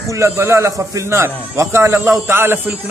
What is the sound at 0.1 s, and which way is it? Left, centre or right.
A man's voice, right.